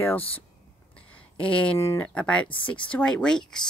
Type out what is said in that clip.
Girls in about 6 to 8 weeks.